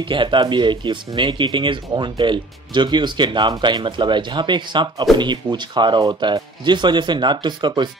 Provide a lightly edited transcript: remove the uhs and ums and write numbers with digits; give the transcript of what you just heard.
कहता भी है कि snake eating his own tail, जो कि उसके नाम का ही मतलब है, जहाँ पे एक सांप अपनी ही पूंछ खा रहा होता है, जिस वजह से ना तो उसका कोई।